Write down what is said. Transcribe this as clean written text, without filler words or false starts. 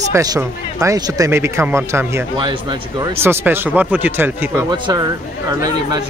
Special? Why should they maybe come one time here? Why is Medjugorje so special? What would you tell people? Well, what's Our Lady of Medjugorje?